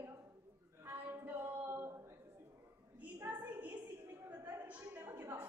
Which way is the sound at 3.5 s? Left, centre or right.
Right.